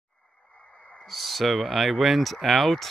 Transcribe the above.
So I went out.